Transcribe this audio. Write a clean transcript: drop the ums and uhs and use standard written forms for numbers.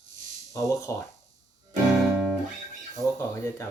Power chord Power chord ก็จะจับ